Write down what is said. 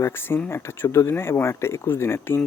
Vaccine, একটা 14 দিনে এবং একটা 21 দিনে। তিন।